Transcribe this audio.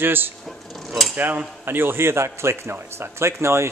Blow down, and you'll hear that click noise. That click noise